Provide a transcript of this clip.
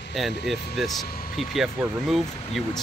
And if this PPF were removed, you would